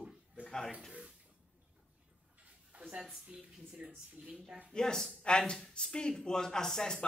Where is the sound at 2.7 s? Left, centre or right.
Right.